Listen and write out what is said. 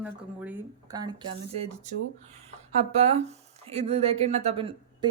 നിങ്ങൾക്കും കൂടി കാണിക്കാമെന്ന് വിചാരിച്ചു. അപ്പം ഇത് ഇതേ കിണ്ണത്തപ്പൻ.